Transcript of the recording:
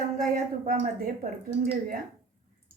लवंगा या तुपामध्ये परतून घेऊया.